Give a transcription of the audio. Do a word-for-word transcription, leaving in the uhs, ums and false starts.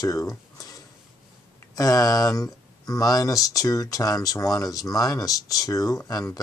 two, and minus two times one is minus two, and